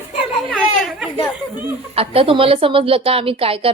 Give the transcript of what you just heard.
आता तुम्हाला समजलं का आम्ही काय?